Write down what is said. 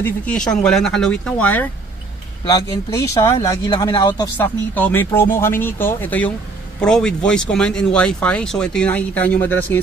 Modification, wala nakalawit na wire. Plug and play siya. Lagi lang kami na out of stock nito. May promo kami nito. Ito yung Pro with voice command and Wi-Fi. So ito yung nakikita nyo madalas ngayon.